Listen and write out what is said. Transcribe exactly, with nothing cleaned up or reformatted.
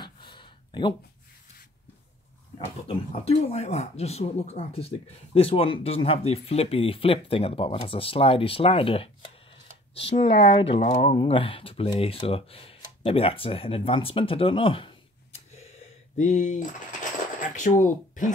There you go. I'll put them, I'll do it like that, just so it looks artistic. This one doesn't have the flippy flip thing at the bottom. It has a slidey slider. Slide along to play, so maybe that's a, an advancement, I don't know. The actual piece.